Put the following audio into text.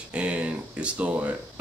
And it started.